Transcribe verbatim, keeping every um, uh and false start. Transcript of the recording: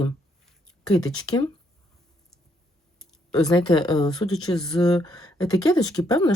Китички. Знаєте, е, судячи з етикеточки, певно,